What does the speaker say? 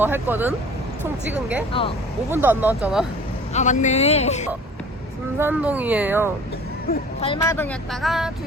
했거든? 총 찍은 게? 어. 5분도 안 나왔잖아. 아, 맞네. 둔산동이에요. 달마동이었다가.